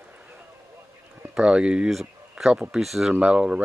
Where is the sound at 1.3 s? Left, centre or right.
Centre.